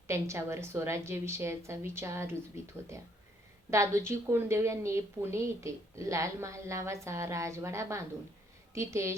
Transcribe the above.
त्यांच्यावर स्वराज्य विषयाचा विचार रुजवीत होत्या. दादोजी कोंडदेव यांनी पुणे येथे लाल महाल नावाचा राजवाडा बांधून तिथे.